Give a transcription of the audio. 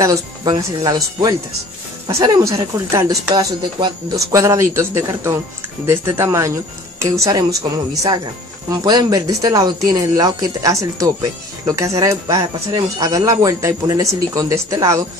Van a ser las dos vueltas. Pasaremos a recortar dos pedazos de dos cuadraditos de cartón de este tamaño que usaremos como bisagra. Como pueden ver, de este lado tiene el lado que hace el tope. Lo que pasaremos a dar la vuelta y ponerle silicón de este lado.